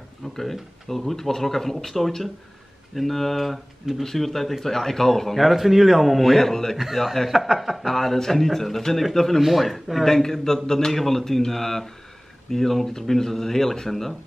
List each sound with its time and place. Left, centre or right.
0.4 s speech: centre
5.6 s speech: centre
6.2 s speech: centre
7.2 s speech: centre
9.4 s speech: centre
10.0 s speech: centre